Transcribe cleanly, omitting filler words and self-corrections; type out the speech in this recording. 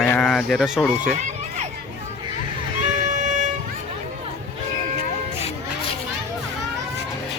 અહીંયા જે રસોડું છે.